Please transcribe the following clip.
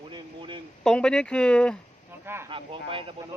หมู่หนึ่ง ตรงไปนี่คือ ข้ามคลองไปตำบล